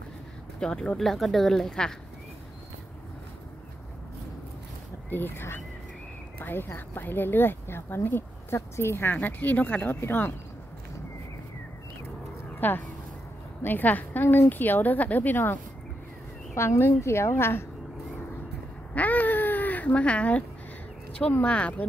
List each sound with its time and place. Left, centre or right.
0.6 s speech: centre
5.1 s speech: left
12.5 s speech: left
16.5 s a woman's voice: left
18.9 s a sound: left
21.1 s speech: left